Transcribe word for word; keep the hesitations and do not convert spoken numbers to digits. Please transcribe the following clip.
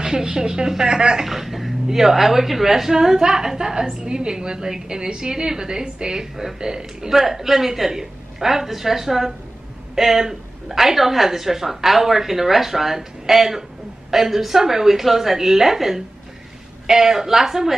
Yo, I work in restaurants. I thought, I thought us leaving would like initiate it, but they stayed for a bit. You know? But let me tell you, I have this restaurant, and I don't have this restaurant. I work in a restaurant, and in the summer we close at eleven. And last time when